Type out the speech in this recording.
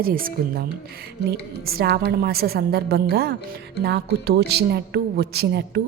చేసుకుందాం. శ్రావణ మాస సందర్భంగా నాకు తోచినట్టు వచ్చినట్టు.